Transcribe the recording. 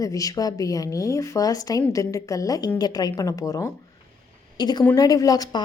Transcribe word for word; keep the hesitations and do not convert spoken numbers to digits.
Vishwa biryani first time திண்டுக்கல்ல இங்கே try பண்ண போகிறோம். இதுக்கு முன்னாடி விலாக்ஸ்.